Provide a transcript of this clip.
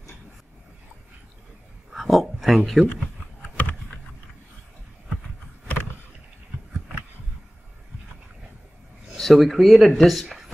Oh, thank you. So we create a dist.